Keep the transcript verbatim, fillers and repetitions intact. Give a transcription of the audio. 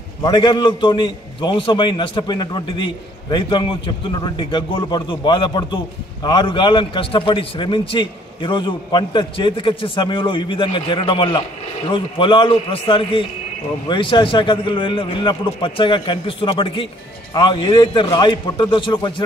వడగండ్లతోని ధ్వంసమై నష్టపోయినటువంటిది రైతాంగం చెప్తున్నటువంటి గగ్గోలు పడుతూ బాధపడుతూ ఆరుగాలం కష్టపడి శ్రమించి ఈరోజు పంట చేతికొచ్చే సమయంలో ఈ విధంగా జరగడం వల్ల ఈరోజు పొలాలు ప్రస్తుతానికి వ్యవసాయ శాఖ అధికారులు వెళ్ళిన వెళ్ళినప్పుడు పచ్చగా కనిపిస్తున్నప్పటికీ ఆ ఏదైతే రాయి పుట్ట దశలకు వచ్చిన.